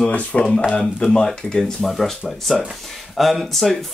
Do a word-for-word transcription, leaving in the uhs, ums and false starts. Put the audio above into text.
Noise from um, the mic against my breastplate. So, um, so.